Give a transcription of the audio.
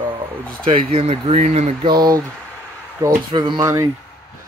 We'll just take in the green and the gold. Gold's for the money.